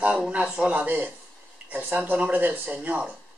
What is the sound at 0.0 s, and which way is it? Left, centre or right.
Speech, centre.